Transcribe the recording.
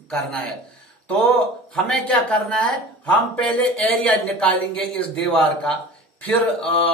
करना है। तो हमें क्या करना है, हम पहले एरिया निकालेंगे इस दीवार का, फिर।